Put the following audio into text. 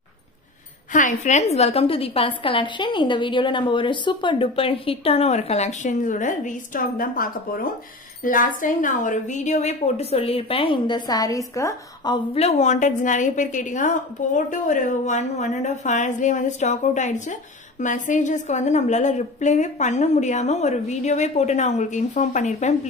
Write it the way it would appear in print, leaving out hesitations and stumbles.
Hi friends, welcome to Deepa's Collection. இந்த வீடியோவில் நம்ம ஒரு சூப்பர் டூப்பர் ஹிட்டான ஒரு கலெக்ஷன்ஸோட ரீஸ்டாக் தான் பார்க்க போகிறோம். லாஸ்ட் டைம் நான் ஒரு வீடியோவே போட்டு சொல்லியிருப்பேன், இந்த சாரீஸ்க்கு அவ்வளோ வாண்டட்ஸ் நிறைய பேர் கேட்டீங்க. போட்டு ஒரு 1-1.5 ஹவர்ஸ்லேயே வந்து ஸ்டாக் அவுட் ஆயிடுச்சு. மெசேஜஸ்க்கு வந்து நம்மளால ரிப்ளைவே பண்ண முடியாமல் ஒரு வீடியோவே போட்டு நான் உங்களுக்கு இன்ஃபார்ம் பண்ணியிருப்பேன்.